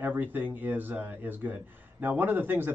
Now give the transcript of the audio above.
Everything is good. Now, one of the things that